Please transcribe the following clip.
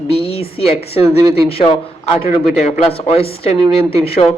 BEC exchange দেবে 398 টাকা, plus western union 300।